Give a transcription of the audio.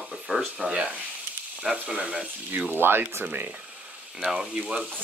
The first time. Yeah. That's when I met you. You lied to me. No, he was.